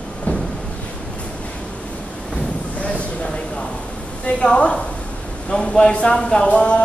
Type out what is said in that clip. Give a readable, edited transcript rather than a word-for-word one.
幾多錢啊？呢個？ 4嚿啊！咁貴3嚿啊！